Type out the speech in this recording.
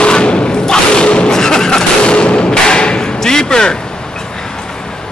Deeper.